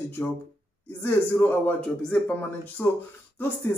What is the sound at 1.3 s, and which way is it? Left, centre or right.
Speech, left.